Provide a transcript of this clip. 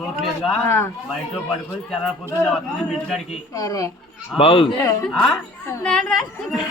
లేదుగా, మా ఇంట్లో పడుకొని తెల్లారి పొద్దున్నే వస్తుంది మీ ఇంటికాడికి. సరే. బావు. ఆ?